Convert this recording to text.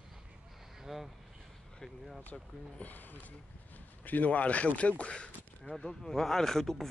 Ja, geen, ja, het zou kunnen. Zie je nog aardig groot ook. Ja, dat wel. Wel aardig groot.